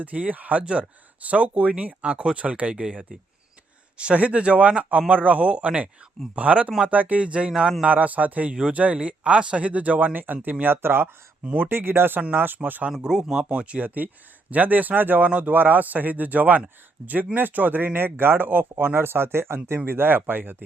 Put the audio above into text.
થી હાજર સૌ કોઈની આંખો છલકાઈ ગઈ હતી. શહીદ જવાન અમર રહો અને ભારત માતા કી જયના નારા સાથે યોજાયેલી આ શહીદ જવાનની અંતિમ યાત્રા મોટી ગીડાસણના સ્મશાન ગૃહમાં પહોંચી હતી, જ્યાં દેશના જવાનો દ્વારા શહીદ જવાન જિગ્નેશ ચૌધરીને guard of honour સાથે અંતિમ વિદાય અપાઈ હતી.